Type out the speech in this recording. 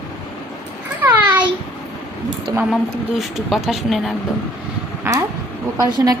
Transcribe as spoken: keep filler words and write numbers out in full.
High. তো মামাম খুব দুষ্টু, কথা শুনে না একদম। আর গোপাল সোনা।